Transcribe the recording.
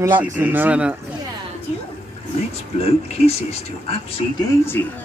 Relaxing though, isn't it? Yeah. Let's blow kisses to Upsy Daisy.